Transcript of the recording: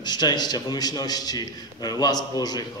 Szczęścia, pomyślności, łask Bożych.